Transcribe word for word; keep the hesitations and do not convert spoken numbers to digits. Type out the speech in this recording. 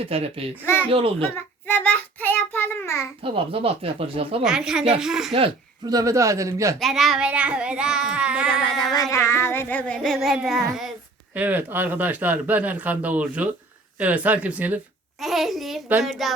Yeter epey. Yorulduk. Baba, sabah da yapalım mı? Tamam, sabah da yaparız ya, tamam. Arkada. Gel gel. Şurada veda edelim, gel. Veda veda veda. Veda veda veda veda veda veda. Evet arkadaşlar, ben Erkan Davulcu. Evet, sen kimsin Elif? Ben- Elif Nurda.